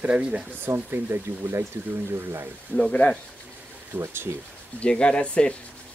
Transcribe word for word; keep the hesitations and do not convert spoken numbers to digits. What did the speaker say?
Vida. Something that you would like to do in your life. Lograr. To achieve. Llegar a ser.